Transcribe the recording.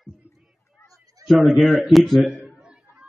Charlie Garrett keeps it.